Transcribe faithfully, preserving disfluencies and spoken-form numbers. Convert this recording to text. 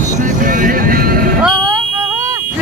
ओहो ओहो।